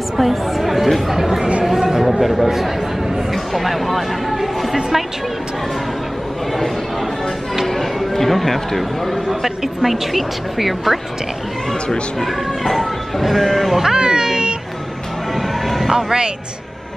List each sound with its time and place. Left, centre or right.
0.2 s speech: centre
1.6 s chatter: centre
3.5 s speech: centre
7.6 s speech: centre
12.2 s speech: centre
13.8 s cat: right
15.3 s music: centre